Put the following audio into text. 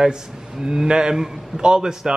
All this stuff.